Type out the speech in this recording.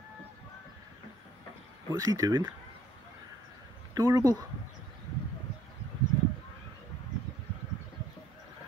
What's he doing? Adorable.